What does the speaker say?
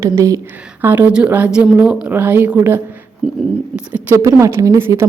ఉంటుంది. ఆ రోజు రాజ్యంలో రాయి కూడా చెప్పిన మాటలు విని సీతమ్మ.